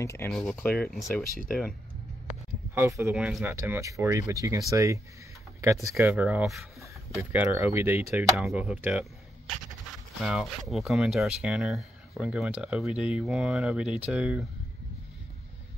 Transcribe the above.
And we will clear it and see what she's doing. Hopefully the wind's not too much for you, but you can see we got this cover off. We've got our OBD2 dongle hooked up. Now we'll come into our scanner. We're gonna go into OBD1, OBD2.